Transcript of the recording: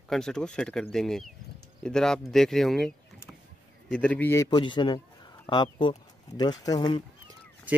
Concert को set कर देंगे। इधर आप देख रहे होंगे, इधर भी यही पोजीशन है। आपको दोस्तों हम।